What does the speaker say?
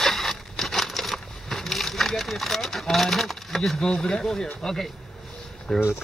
Did you get your scarf? No, you just go over there. Go here. Okay.